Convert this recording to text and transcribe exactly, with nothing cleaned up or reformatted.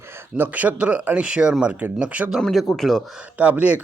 नक्षत्र आणि share market. नक्षत्र म्हणजे कुठलं? तर आपली एक.